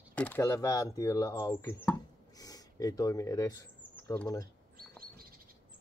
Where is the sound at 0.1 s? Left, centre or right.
Centre.